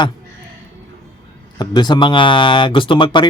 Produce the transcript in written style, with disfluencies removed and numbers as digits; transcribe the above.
At dun sa mga gusto magpa